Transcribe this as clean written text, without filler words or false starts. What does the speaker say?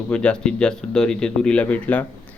रुपये जास्तीत जास्त दर इथे तुरीला भेटला.